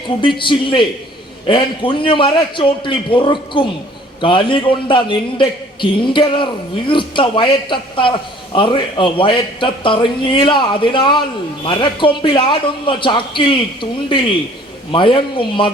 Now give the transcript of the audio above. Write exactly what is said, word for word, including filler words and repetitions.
കുടിച്ചില്ലേ? ഏൻ കുഞ്ഞു മരച്ചോട്ടിൽ പൊറുക്കും കലികൊണ്ട നിന്റെ കിങ്കരർ വീർത്ത വയറ്റത്ത അറി വയറ്റത്തറിഞ്ഞീല. അതിനാൽ മരക്കൊമ്പിലാടുന്ന ചാക്കിൽ തുണ്ടിൽ മയങ്ങും.